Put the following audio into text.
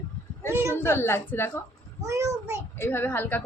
বেশ সুন্দর লাগছে দেখো। এইভাবে হালকা।